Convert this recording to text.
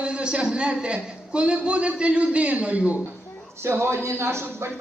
Ви досягнете, коли будете людиною. Сьогодні нашу